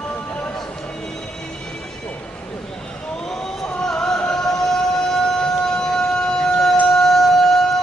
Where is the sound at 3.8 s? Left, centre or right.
Centre.